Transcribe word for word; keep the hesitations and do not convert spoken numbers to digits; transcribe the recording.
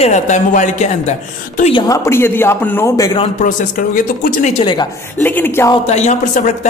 रहता है मोबाइल के अंदर। तो यहाँ पर यदि आप no background process करोगे तो कुछ नहीं चलेगा। लेकिन क्या होता है, यहाँ पर सब रखता है।